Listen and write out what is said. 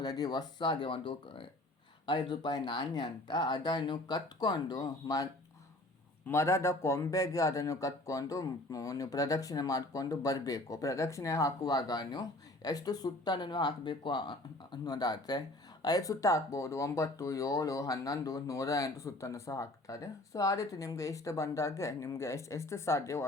ಹಳದಿ ಹೊಸಾಗಿ ಒಂದು 5 ರೂಪಾಯಿ ನಾಣ್ಯ ಅಂತ ಅದನ್ನು ಕಟ್ಕೊಂಡು ಮರದ ಕೊಂಬೆಗೆ ಅದನ್ನು ಕಟ್ಕೊಂಡು ನೀವು ಪ್ರದಕ್ಷಿಣೆ ಮಾಡಿಕೊಂಡು ಬರಬೇಕು. ಪ್ರದಕ್ಷಿಣೆ ಹಾಕುವಾಗ ನೀವು ಎಷ್ಟು ಸುತ್ತನ್ನು ನೀವು ಹಾಕಬೇಕು ಅನ್ನೋದಾದರೆ 5 ಸುತ್ತು ಹಾಕ್ಬೋದು, 9, 7, 11, 108 ಸುತ್ತನ್ನು ಸಹ ಹಾಕ್ತಾರೆ. ಸೊ ಆ ರೀತಿ ನಿಮಗೆ ಇಷ್ಟ ಬಂದಾಗೆ ನಿಮಗೆ ಎಷ್ಟು ಸಾಧ್ಯವೋ.